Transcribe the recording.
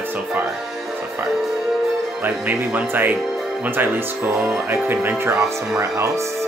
So far. Like maybe once I leave school, I could venture off somewhere else.